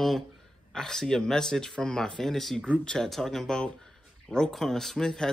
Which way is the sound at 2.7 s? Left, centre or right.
Left.